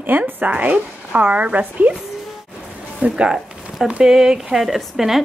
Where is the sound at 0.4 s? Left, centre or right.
Right.